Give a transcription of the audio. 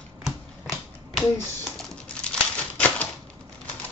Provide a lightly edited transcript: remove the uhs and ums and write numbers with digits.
Base.